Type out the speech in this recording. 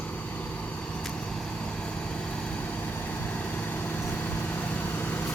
(no speech)